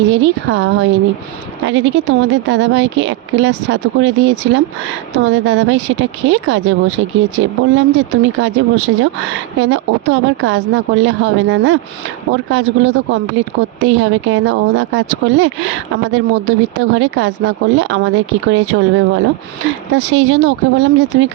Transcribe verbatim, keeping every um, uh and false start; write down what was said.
নিজেরই খাওয়া হয়নি। আর এদিকে তোমাদের দাদাভাইকে এক গ্লাস ছাতু করে দিয়েছিলাম, তোমাদের দাদাভাই সেটা খেয়ে কাজে বসে গিয়েছে। বললাম যে তুমি কাজে বসে যাও, কেন ও তো আবার কাজ না করলে হবে না, না ওর কাজগুলো তো কমপ্লিট করতেই হবে, কেননা ও না কাজ করলে আমাদের মধ্যবিত্ত ঘরে কাজ না করলে আমাদের কী করে চলবে বলো। তা সেই জন্য ওকে বললাম যে তুমি।